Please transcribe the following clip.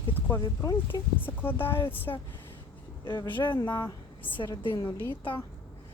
Квіткові бруньки закладаються вже на середину літа.